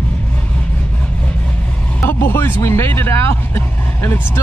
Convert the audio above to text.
Oh boys, we made it out, and it's still